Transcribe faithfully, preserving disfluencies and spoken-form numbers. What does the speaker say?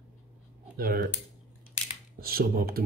that are suboptimal.